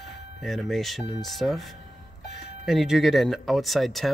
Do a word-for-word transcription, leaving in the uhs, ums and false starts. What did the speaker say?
Animation and stuff. And you do get an outside temp.